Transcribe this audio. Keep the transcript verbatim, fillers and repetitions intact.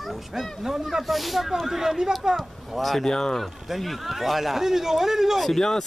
Non, n'y va pas, n'y va pas, Antonin, n'y va pas. Voilà. C'est bien. Donne-lui. Voilà. Allez Ludo, allez Ludo. C'est bien.